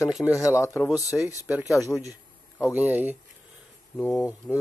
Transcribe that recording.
Aqui meu relato para vocês, espero que ajude alguém aí no.